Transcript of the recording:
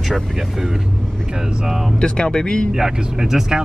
Trip to get food because discount, baby. Yeah, because a discount.